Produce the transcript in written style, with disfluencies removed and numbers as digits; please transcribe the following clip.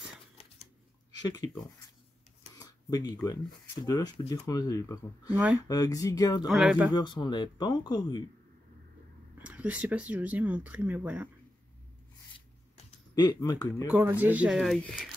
Chacripan. Baggy-Gwen. Ces deux-là, je peux te dire qu'on les a eu par contre. Ouais. Zygarde en reverse, on l'avait pas encore eu. Je sais pas si je vous ai montré, mais voilà. Et Mackogneur. Qu'on a déjà eu.